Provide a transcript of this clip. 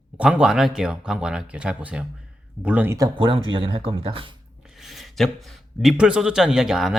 광고 안 할게요. 광고 안 할게요. 잘 보세요. 물론 이따 고량주 이야기는 할 겁니다. 제가 리플 소주잔 이야기 안